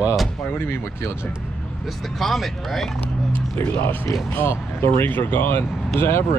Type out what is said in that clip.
Wow. Why, what do you mean what killed you? This is the Comet, right? The exhaust fumes. Oh. The rings are gone. Does it have